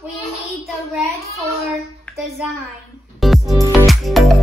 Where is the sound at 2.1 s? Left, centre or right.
Centre.